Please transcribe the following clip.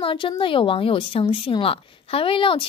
呢，真的有网友相信了，还未料。